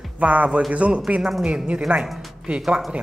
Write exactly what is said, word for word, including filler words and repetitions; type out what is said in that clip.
Và với cái dung lượng pin năm nghìn như thế này thì các bạn có thể.